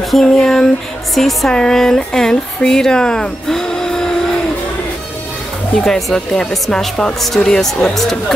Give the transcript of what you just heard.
Bohemian, Sea Siren, and Freedom. You guys look, they have a Smashbox Studios lips to